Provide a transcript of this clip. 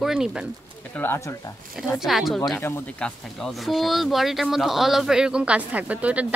করে নেবেন। এটা হলো আঁচলটা। এটা হচ্ছে আঁচলটা। বডিটার মধ্যে কাজ থাকবে, ফুল বডিটার মধ্যে অল ওভার এরকম কাজ থাকবে। তো এটার